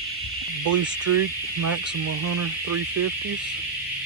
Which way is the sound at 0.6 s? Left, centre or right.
Right.